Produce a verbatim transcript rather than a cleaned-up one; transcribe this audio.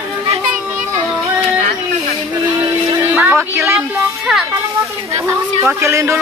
Wakilin. Wakilin dulu.